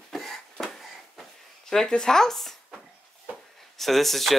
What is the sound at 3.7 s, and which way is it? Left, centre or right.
Speech, centre.